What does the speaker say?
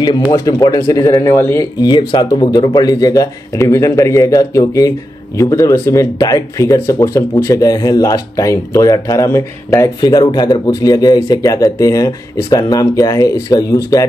लिए most important series रहने वाली है। ये सातों बुक जरूर पढ़ लीजिएगा, रिवीजन करिएगा, क्योंकि यूपीएससी में डायरेक्ट फिगर से क्वेश्चन पूछे गए हैं। लास्ट टाइम 2018 में डायरेक्ट फिगर उठाकर पूछ लिया गया, इसे क्या कहते हैं, इसका नाम क्या है, इसका यूज क्या है।